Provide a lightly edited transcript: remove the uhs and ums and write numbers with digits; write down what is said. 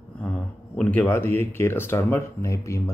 उनके बाद ये केयर स्टार्मर नए पीएम।